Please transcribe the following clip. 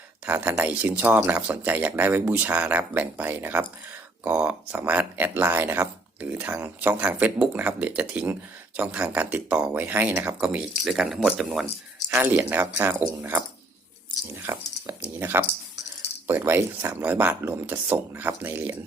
ถ้าท่านใดชื่นชอบนะครับ สนใจอยากได้ไว้บูชานะครับ แบ่งไปนะครับ ก็สามารถแอดไลน์นะครับ หรือทางช่องทาง Facebook นะครับ เดี๋ยวจะทิ้งช่องทางการติดต่อไว้ให้นะครับ ก็มีด้วยกันทั้งหมดจำนวน 5 เหรียญนะครับ 5 องค์นะครับ นี่นะครับ แบบนี้นะครับ เปิดไว้ 300 บาทรวมจะส่งนะครับในเหรียญ